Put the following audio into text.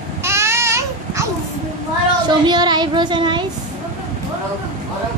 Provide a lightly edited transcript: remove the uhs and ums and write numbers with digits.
And eyes. Show me your eyebrows and eyes.